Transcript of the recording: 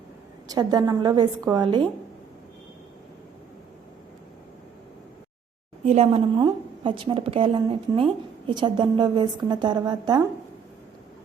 చద్దన్నంలో వేసుకోవాలి. ఇలా మనము పచ్చిమిరపకాయలన్నింటినీ ఈ చద్దన్నంలో వేసుకున్న తర్వాత.